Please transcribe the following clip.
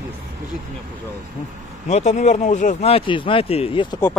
Скажите мне, пожалуйста. Ну это, наверное, уже, знаете, есть такое.